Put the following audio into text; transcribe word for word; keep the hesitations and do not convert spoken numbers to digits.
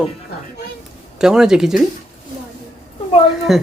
কেমন হয়েছে খিচুড়ি?